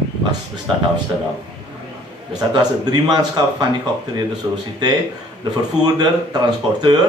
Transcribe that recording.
Was de stad Amsterdam. Dus dat was het driemanschap van die geoctrooieerde sociëteit. De vervoerder, transporteur.